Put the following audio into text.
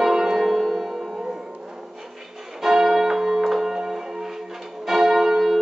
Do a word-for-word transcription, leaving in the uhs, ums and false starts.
(no speech)